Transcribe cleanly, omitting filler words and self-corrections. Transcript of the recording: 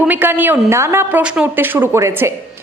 ভূমিকা নিয়েও নানা প্রশ্ন উঠতে শুরু করেছে।